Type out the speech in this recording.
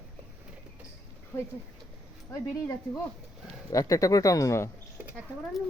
হয়েছে, ওই বেরিয়ে যাচ্ছে গো। একটা একটা করে টানো না। একটা করে।